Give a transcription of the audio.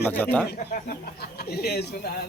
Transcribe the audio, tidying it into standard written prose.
జత.